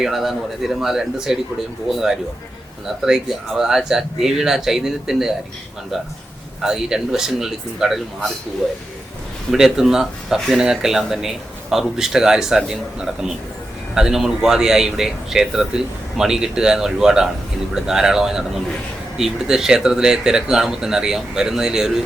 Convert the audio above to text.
അതാണ് പറയുന്നത്. തിരമാല രണ്ട് സൈഡിൽ കൂടെയും പോകുന്ന കാര്യമാണ്. അത്രയ്ക്ക് ആ ദേവിയുടെ ആ ചൈതന്യത്തിന്റെ കാര്യം കൊണ്ടാണ് അത് ഈ രണ്ട് വശങ്ങളിലേക്കും കടൽ മാറിപ്പോവുമായിരുന്നു. ഇവിടെ എത്തുന്ന ഭക്തജനങ്ങൾക്കെല്ലാം തന്നെ അവർ ഉദ്ദിഷ്ട കാര്യസാധ്യം നടക്കുന്നുണ്ട്. അതിന് നമ്മൾ ഉപാധിയായി ഇവിടെ ക്ഷേത്രത്തിൽ മണി കെട്ടുക എന്ന വഴിപാടാണ് ഇന്നിവിടെ ധാരാളമായി നടന്നുകൊണ്ടിരിക്കുന്നത്. ഇവിടുത്തെ ക്ഷേത്രത്തിലെ തിരക്ക് കാണുമ്പോൾ തന്നെ അറിയാം, വരുന്നതിലെ ഒരു